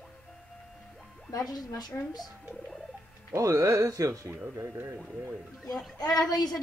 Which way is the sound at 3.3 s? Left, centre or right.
Right.